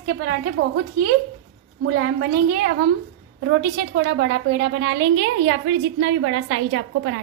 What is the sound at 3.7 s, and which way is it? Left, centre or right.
A woman's voice, right.